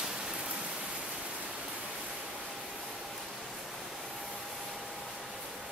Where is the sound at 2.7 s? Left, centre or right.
Centre.